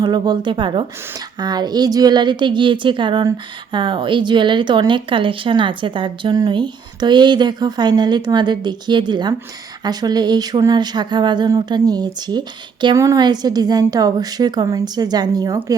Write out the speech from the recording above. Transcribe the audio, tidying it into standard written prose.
হলো বলতে পারো। আর এই জুয়েলারিতে গিয়েছি কারণ এই জুয়েলারিতে অনেক কালেকশান আছে, তার জন্যই। তো এই দেখো ফাইনালি তোমাদের দেখিয়ে দিলাম। আসলে এই সোনার শাখা বাঁধানোটা নিয়েছি, কেমন হয়েছে ডিজাইনটা অবশ্যই কমেন্টসে জানিও।